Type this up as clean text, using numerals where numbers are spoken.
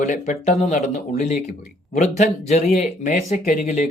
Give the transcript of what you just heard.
പെട്ടെന്ന് നടന്ന് ഉള്ളിലേക്ക് പോയി. വൃദ്ധൻ ജെറിയെ മേശക്കരികിലേക്ക്.